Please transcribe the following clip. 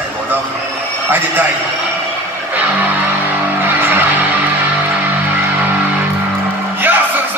Dobro. Ajde, daj. Ja sam.